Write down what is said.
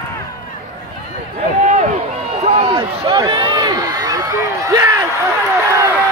Yes!